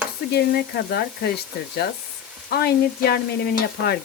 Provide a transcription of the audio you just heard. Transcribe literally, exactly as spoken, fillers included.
Kokusu gelene kadar karıştıracağız. Aynı diğer menemeni yapar.